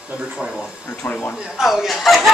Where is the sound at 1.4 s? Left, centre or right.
Centre.